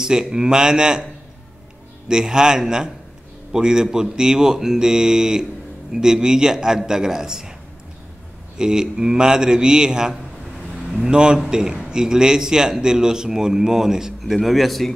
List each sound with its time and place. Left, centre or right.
0.0 s a man's voice: centre
2.0 s a man's voice: centre
8.5 s a man's voice: centre